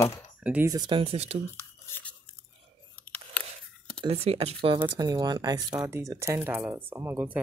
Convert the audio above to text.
These expensive too. Let's see, at Forever 21, I saw these at $10. I'm gonna go to.